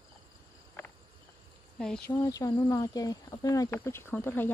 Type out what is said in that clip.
Hlais tsuag tso hnub no ces ob peb hnub no ces kuj tsis khoom tuaj hlais.